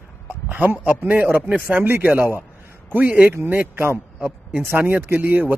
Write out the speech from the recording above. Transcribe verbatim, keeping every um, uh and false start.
हम अपने और अपने फैमिली के अलावा कोई एक नेक काम अब इंसानियत के लिए।